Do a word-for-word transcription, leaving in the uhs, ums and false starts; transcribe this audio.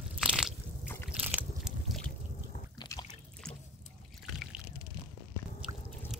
(no speech)